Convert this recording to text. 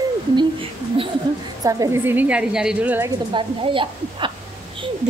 Ini sampai di sini nyari-nyari dulu lagi tempatnya ya.